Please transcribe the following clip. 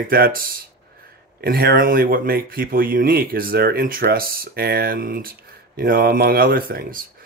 That's inherently what make people unique, is their interests and, you know, among other things.